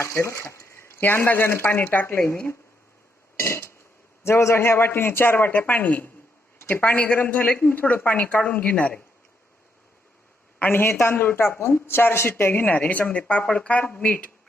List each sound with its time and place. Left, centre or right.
0.0 s speech: left
1.0 s speech: left
1.7 s speech: left
3.4 s a sound: left
4.2 s speech: left
10.6 s speech: left